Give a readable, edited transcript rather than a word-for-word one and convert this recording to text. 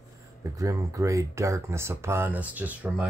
The grim gray darkness upon us just reminds.